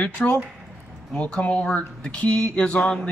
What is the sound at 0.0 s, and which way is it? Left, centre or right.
Speech, left.